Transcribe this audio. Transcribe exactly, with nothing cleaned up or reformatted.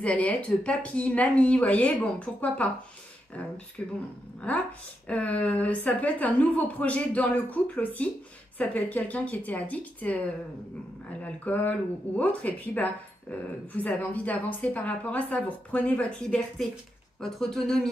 Allez être papy, mamie, vous voyez, bon, pourquoi pas. Euh, parce que bon, voilà. Euh, ça peut être un nouveau projet dans le couple aussi. Ça peut être quelqu'un qui était addict euh, à l'alcool ou, ou autre. Et puis, bah, euh, vous avez envie d'avancer par rapport à ça. Vous reprenez votre liberté, votre autonomie.